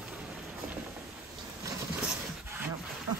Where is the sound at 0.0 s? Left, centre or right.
Centre.